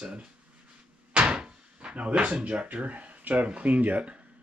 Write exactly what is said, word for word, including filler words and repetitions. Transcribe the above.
Now this injector, which I haven't cleaned yet,